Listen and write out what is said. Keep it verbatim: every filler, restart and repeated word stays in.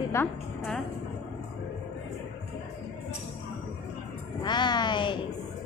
Dito? Tara. Nice.